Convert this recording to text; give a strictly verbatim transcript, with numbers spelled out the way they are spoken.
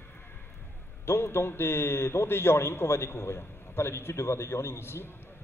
Dont, donc des, dont des yearlings qu'on va découvrir. On n'a pas l'habitude de voir des yearlings ici.